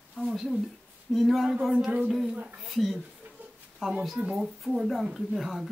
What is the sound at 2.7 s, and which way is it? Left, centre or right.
Speech, centre.